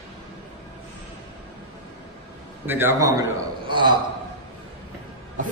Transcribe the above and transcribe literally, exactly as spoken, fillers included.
Det kan fan. Ah.